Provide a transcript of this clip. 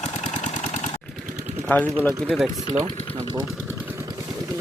ঘাসগুলো কেটে রাখছিল আব্বু।